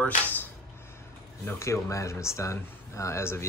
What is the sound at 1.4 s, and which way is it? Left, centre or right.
Speech, left.